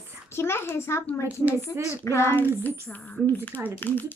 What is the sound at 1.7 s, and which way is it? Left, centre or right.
Child singing, left.